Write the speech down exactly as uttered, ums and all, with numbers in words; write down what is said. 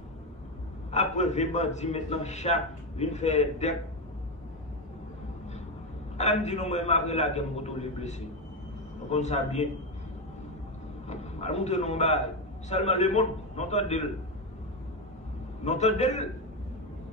Apre ven bandi met nan cha, vin fè dèk. Ala m di nou mwen apre lagè m kontwole blese. Nou konn sa byen. M al moutre nou yon bagay. Sèlman lemond, nou tande l. Nou tande l.